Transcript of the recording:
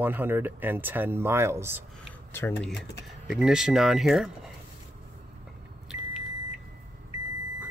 110 miles. Turn the ignition on here.